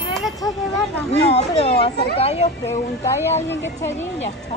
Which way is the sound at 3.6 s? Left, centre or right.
Centre.